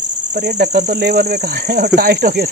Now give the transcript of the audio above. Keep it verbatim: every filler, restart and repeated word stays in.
पर ये ढक्कन तो लेवल में कहाँ है और टाइट हो गया।